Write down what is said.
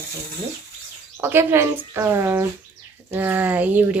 ಹೋಗಲಿ. Okay friends, ಈ video.